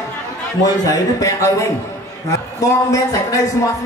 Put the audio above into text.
មួយស្រីនេះពាក់ឲ្យវិញបងមានសេចក្តីស្មោះ។